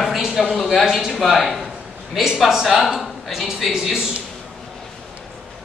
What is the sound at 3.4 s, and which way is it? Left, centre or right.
Speech, centre.